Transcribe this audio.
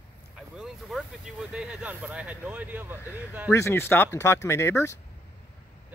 I'm willing to work with you what they had done, but I had no idea about any of that. Reason you stopped and talked to my neighbors?